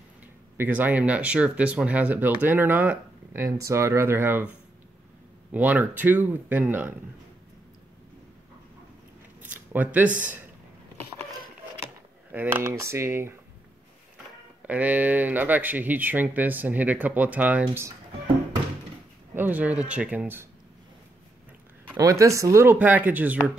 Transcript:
because I am not sure if this one has it built in or not, and so I'd rather have one or two than none. What this, and then you can see, and then I've actually heat shrinked this and hit it a couple of times. Those are the chickens. And what this little package is